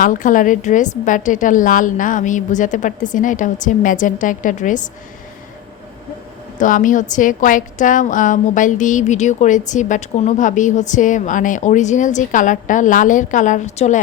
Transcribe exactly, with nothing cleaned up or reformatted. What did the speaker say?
লাল কালারের dress, but এটা লাল না, আমি বোঝাতে পারতেছি না, এটা হচ্ছে ম্যাজেন্টা একটা ড্রেস। তো আমি হচ্ছে কয়েকটা মোবাইল দিয়েই ভিডিও করেছি, বাট কোনোভাবেই হচ্ছে মানে অরিজিনাল যে কালারটা লালের কালার চলে।